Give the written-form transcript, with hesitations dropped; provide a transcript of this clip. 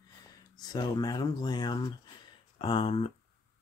So Madam Glam,